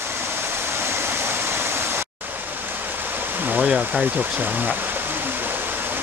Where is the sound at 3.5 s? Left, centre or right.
Centre.